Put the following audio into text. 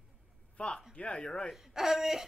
Fuck, yeah, you're right. I mean.